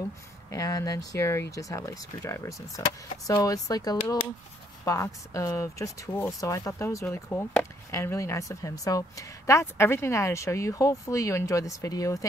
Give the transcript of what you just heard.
And then here you just have like screwdrivers and stuff. So it's like a little box of just tools. So I thought that was really cool and really nice of him. So that's everything that I had to show you. Hopefully you enjoyed this video.